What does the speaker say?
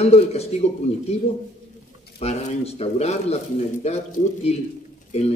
El castigo punitivo para instaurar la finalidad útil en la